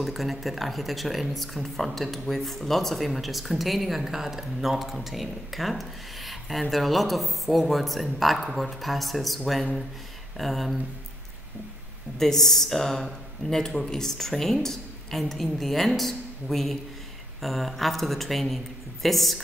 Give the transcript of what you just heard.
Fully connected architecture, and it's confronted with lots of images containing a cat and not containing a cat. And there are a lot of forwards and backward passes when this network is trained. And in the end, we, after the training, this